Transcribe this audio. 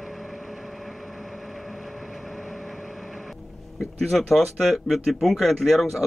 Mit dieser Taste wird die Bunkerentleerung